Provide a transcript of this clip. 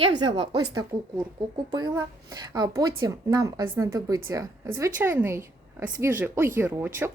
Я взяла ось таку курку, купила. Потім нам знадобиться звичайний свіжий огірочок.